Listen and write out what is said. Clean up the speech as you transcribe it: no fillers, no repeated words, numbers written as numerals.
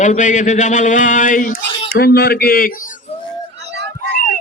বল পেয়ে গেছে জামাল ভাই, সুন্দর কিক।